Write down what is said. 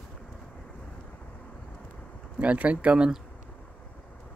Got a train coming.